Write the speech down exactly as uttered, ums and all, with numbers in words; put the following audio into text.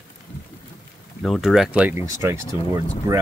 No direct lightning strikes towards ground.